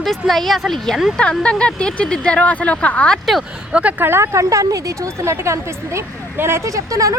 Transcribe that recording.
కనిపిస్తున్నాయి. అసలు ఎంత అందంగా తీర్చిదిద్దారో, అసలు ఒక ఆర్ట్, ఒక కళాఖండాన్ని ఇది చూస్తున్నట్టుగా అనిపిస్తుంది. నేనైతే చెప్తున్నాను.